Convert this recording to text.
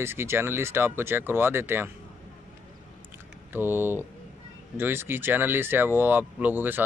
इसकी channel list आपको check करवा देते हैं। तो जो इसकी चैनल लिस्ट है वो आप लोगों के साथ।